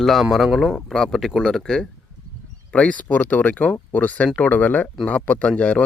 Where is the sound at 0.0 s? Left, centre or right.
Centre.